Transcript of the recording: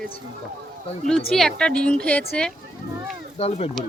লুচি একটা ডিম খেয়েছে।